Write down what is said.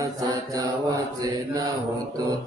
saccavajjena hotu